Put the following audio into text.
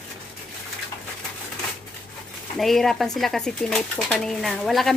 Nahihirapan sila kasi tinape ko kanina. Wala kami.